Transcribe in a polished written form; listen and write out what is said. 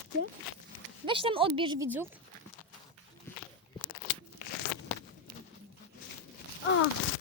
Weź tam odbierz widzów. O.